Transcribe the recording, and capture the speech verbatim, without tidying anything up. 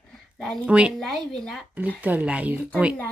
La Little Oui. Live et la Little Live. Oui. Little Live.